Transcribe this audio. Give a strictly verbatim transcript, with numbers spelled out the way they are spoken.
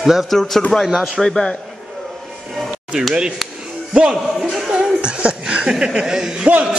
Left to, to the right, not straight back. Three, ready? One. One.